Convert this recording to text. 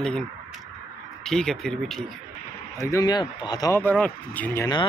लेकिन ठीक है, फिर भी ठीक है एकदम यार। हाथों पर और झुनझुना।